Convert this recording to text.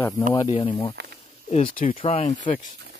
I have no idea anymore, is to try and fix